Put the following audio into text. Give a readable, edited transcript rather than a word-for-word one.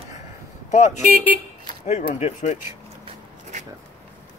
Patch, heat run dip switch. Yeah.